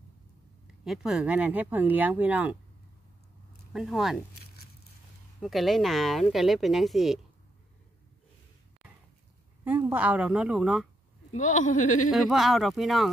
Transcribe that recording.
เห็ดเผิ้งอันนั้น เห็ดเผิ้งเหลืองพี่น้อง มันฮ้อน มันก็เลยหนา มันก็เลยเป็นจั่งซี้ เอ้อ บ่เอาดอกเนาะลูกเนาะ บ่ เออ บ่เอาดอกพี่น้อง